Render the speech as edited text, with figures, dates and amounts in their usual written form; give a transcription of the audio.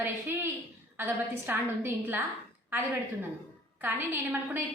వేసి అగరబత్తి స్టాండ్ ఉంది ఇంట్లో, అది పెడుతున్నాను. కానీ నేనేమనుకున్నా.